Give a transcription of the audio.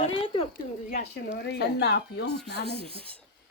Oraya döktüm yaşını oraya. Sen ne yapıyorsun? Nane yedik.